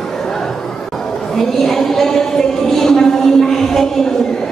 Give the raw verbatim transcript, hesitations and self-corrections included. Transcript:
هنيئا لك التكريم في محفل.